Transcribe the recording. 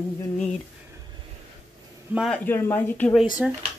You need your magic eraser.